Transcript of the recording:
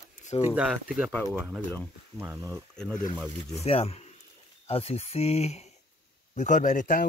So take that part over. No be long. Man, no, e no dey my video. See am, as you see, because by the time.